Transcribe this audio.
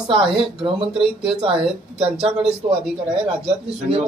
आहे, गृहमंत्री तेच आहेत, त्यांच्याकडेच तो अधिकार आहे. राज्यातली सुव्यवस्था.